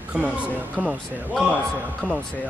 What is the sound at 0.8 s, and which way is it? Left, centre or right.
Music, centre.